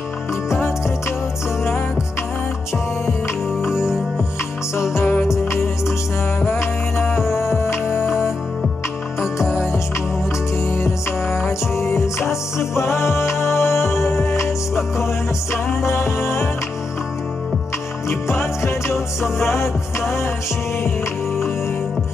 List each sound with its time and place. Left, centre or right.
0.5 s music: left
3.6 s music: centre
4.7 s music: left
6.4 s music: left
9.5 s music: left
15.8 s music: left
18.0 s music: left